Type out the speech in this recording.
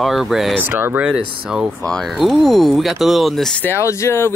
Star Bread. Star Bread is so fire. Ooh, we got the little nostalgia.